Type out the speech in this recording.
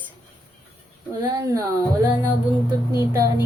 Wala na. Wala na buntot ni.